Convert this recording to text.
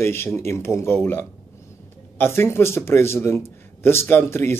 Station in Pongola. I think, Mr. President, this country is